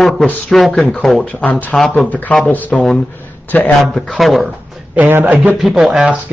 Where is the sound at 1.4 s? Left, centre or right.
Left.